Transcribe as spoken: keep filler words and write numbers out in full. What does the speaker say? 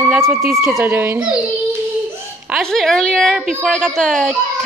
And that's what these kids are doing. Actually, earlier, before I got the